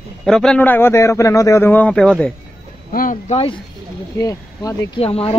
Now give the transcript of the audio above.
Aeroplane उड़ा, ओदे, aeroplane, ओदे, ओदे, वहाँ पे ओदे। हाँ, गाइस, देखिए, वहाँ देखिए हमारा।